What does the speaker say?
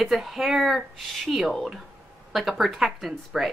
It's a hair shield, like a protectant spray.